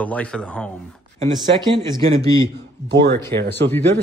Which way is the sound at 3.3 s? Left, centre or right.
Centre.